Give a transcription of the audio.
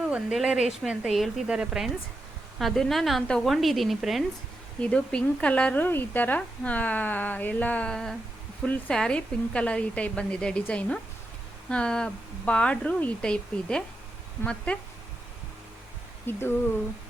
ಒಂದೆಳೆ ರೇಷ್ಮೆ ಅಂತ ಹೇಳ್ತಿದ್ದಾರೆ ಫ್ರೆಂಡ್ಸ್. ಅದನ್ನು ನಾನು ತೊಗೊಂಡಿದ್ದೀನಿ ಫ್ರೆಂಡ್ಸ್. ಇದು ಪಿಂಕ್ ಕಲರು, ಈ ಥರ ಎಲ್ಲ full sari pink colour ಈ ಟೈಪ್ ಬಂದಿದೆ ಡಿಸೈನು. ಬಾರ್ಡ್ರು ಈ ಟೈಪ್ ಇದೆ. ಮತ್ತು ಇದು.